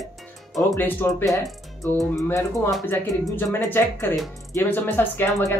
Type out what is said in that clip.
और वो play store पे है। तो मेरे को वहाँ पे जाके रिव्यू जब मैंने चेक करे, ये मैं जब मेरे साथ स्कैम वगैरह।